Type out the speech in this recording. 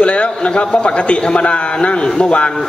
แล้วนะครับว่าปกติธรรมดานั่งเมื่อวาน